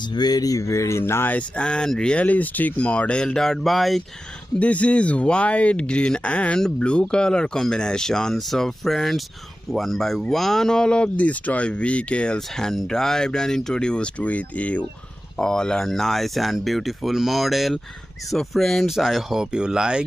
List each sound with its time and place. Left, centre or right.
0.1 s speech: left
1.6 s speech: centre
4.6 s speech: centre